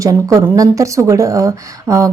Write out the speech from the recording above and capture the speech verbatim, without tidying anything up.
करून नंतर सुगड.